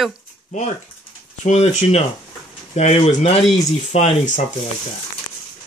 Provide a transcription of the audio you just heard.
Mark, just want to let you know that it was not easy finding something like that.